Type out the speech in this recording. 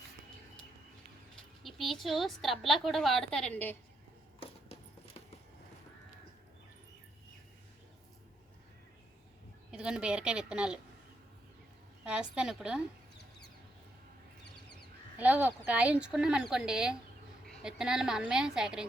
ఈ పీచు స్క్రబ్లా కూడా వాడతారండి. ఇదిగోండి బీరకాయ విత్తనాలు వేస్తాను ఇప్పుడు. ఇలా ఒక కాయ ఉంచుకున్నాం అనుకోండి, విత్తనాలు మనమే సేకరించు.